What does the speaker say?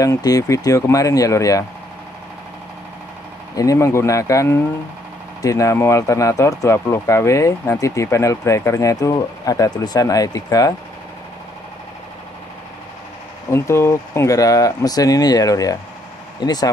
Yang di video kemarin ya lur ya. Ini menggunakan dinamo alternator 20 kW. Nanti di panel breakernya itu ada tulisan i3. Untuk penggerak mesin ini ya lur ya, ini sama.